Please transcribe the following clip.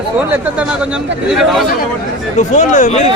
ఫోన్లు ఎత్తద్దన్నా కొంచెం. నువ్వు ఫోన్ మీరు.